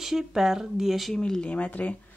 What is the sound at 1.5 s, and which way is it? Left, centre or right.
Speech, left.